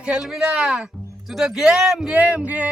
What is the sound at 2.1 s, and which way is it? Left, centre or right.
Speech, right.